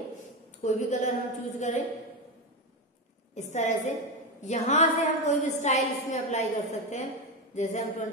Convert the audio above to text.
कोई भी कलर हम चूज करें इस तरह से। यहाँ से हम कोई भी स्टाइल इसमें अप्लाई कर सकते हैं। जैसे हम